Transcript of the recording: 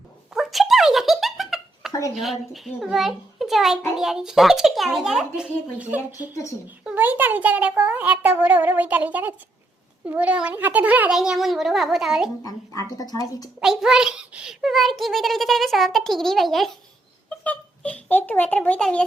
ছুটে হয়ে যায়। তোকে জবাব দিতে কে বল জবাই তো দিয়া দিচ্ছি, ছুটে হয়ে যায়। জবাব দিতে কে কইছে? এটা ঠিক তো ছিল। বইতাল বিচারা দেখো, এত বড় বড় বইতাল বিচারা, বড় মানে হাতে ধরা যায়নি এমন বড়, ভাবো তাহলে। আমি আগে তো ছাড়াই দিচ্ছি। এই বর বর কি বইতাল বিচারা ছাড়বে, সবটা ঠিকই হয়ে যায়। একটু ভেতরে বইতাল।